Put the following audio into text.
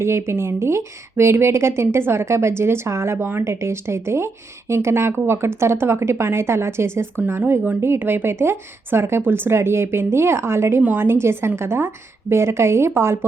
అయిపోయినాయండి. వేడివేడిగా తింటే సొరకాయ బజ్జీలు చాలా బాగుంటాయి టేస్ట్ అయితే. ఇంకా నాకు ఒకటి తర్వాత ఒకటి పని అయితే అలా చేసేసుకున్నాను. ఇగోండి ఇటువైపు అయితే సొరకాయ పులుసు రెడీ అయిపోయింది. ఆల్రెడీ మార్నింగ్ చేశాను కదా బీరకాయ పాలు.